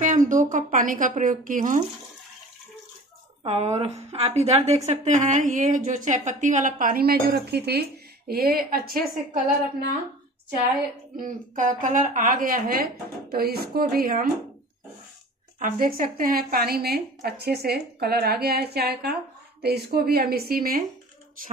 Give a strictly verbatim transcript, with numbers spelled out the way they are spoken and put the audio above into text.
हम दो कप पानी का प्रयोग की हूँ। और आप इधर देख सकते हैं ये जो चाय पत्ती वाला पानी मैं जो रखी थी, ये अच्छे से कलर अपना चाय का कलर आ गया है। तो इसको भी हम आप देख सकते हैं पानी में अच्छे से कलर आ गया है चाय का। तो इसको भी हम इसी में।